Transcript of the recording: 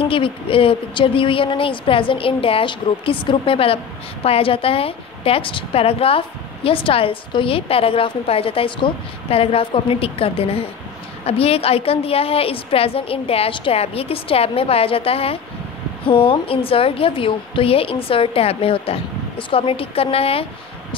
की पिक्चर दी हुई है उन्होंने। Is present in dash group, किस ग्रुप में पाया जाता है? टेक्स्ट, पैराग्राफ या स्टाइल्स। तो ये पैराग्राफ में पाया जाता है, इसको पैराग्राफ को आपने टिक कर देना है। अब ये एक आइकन दिया है, is present in dash tab, ये किस टैब में पाया जाता है? होम, इंसर्ट या व्यू। तो ये इंसर्ट टैब में होता है, इसको आपने टिक करना है।